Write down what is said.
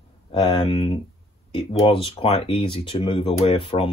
It was quite easy to move away from